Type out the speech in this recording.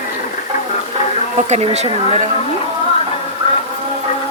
ఒక్క నిమిషం ఉండరా?